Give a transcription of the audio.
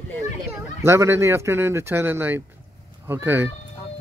11 in the afternoon to 10 at night. Okay.